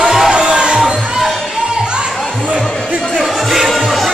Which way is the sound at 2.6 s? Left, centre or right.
Centre.